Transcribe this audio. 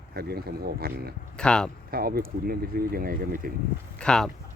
ถ้าเลี้ยงทำพ่อพันธุ์นะ ครับ ถ้าเอาไปขุนไปซื้อยังไงก็ไม่ถึง ครับ